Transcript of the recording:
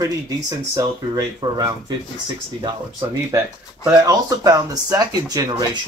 Pretty decent sell-through rate for around $50, $60 on eBay. But I also found the second generation.